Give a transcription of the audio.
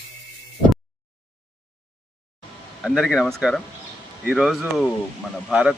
అందరికీ నమస్కారం. ఈరోజు మన భారత్